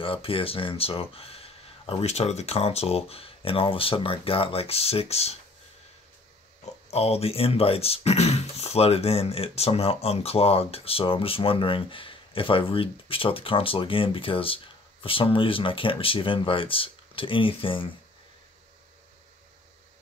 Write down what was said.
PSN. So I restarted the console, and all of a sudden I got like six, all the invites flooded in. It somehow unclogged. So I'm just wondering if I restart the console again, because for some reason I can't receive invites to anything.